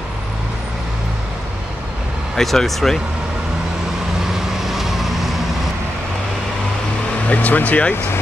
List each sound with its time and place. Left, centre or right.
2.3 s speech: centre
4.6 s vehicle: centre
7.2 s speech: left